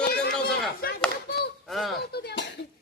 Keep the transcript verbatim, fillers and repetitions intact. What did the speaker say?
नाव सांगा. हा.